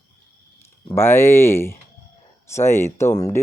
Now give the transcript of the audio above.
ใบ ใช้ต้มด